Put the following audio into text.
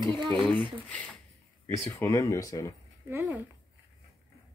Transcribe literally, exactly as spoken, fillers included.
Do fone. Isso. Esse fone é meu, sério. Não é não.